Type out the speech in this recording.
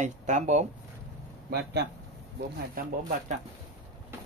84 300, 4284 300.